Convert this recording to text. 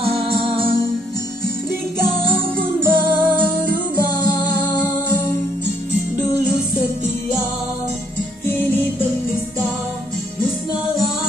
Di kau pun berubah. Dulu setia, kini pendusta, musnahlah.